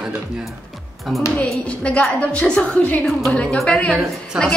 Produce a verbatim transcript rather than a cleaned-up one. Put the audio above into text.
Adapt niya. Tama ba? Hindi, nag-a-adapt siya sa kulay ng balat niya. Pero yun, Saka.